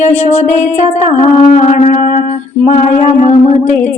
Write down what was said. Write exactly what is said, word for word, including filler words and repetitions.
यशोदेचा ताणा, माया ममतेचा.